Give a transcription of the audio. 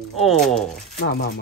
おお。まあまあまあ。